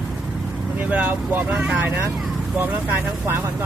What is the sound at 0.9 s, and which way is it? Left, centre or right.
Vehicle, right.